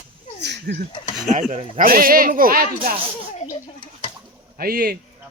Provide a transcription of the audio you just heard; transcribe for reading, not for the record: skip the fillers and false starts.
नाही धरण. हा, वशी करू नको. काय तुझा? हाय.